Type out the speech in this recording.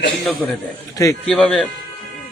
ছিন্ন করে দেয়। ঠিক। কিভাবে?